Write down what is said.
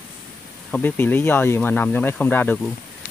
Không biết vì lý do gì mà nằm trong đấy không ra được luôn.